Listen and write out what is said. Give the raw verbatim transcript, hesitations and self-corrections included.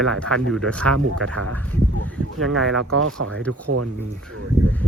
หลายพันอยู่ด้วยค่าหมูกระทะ ยังไงแล้วก็ขอให้ทุกคน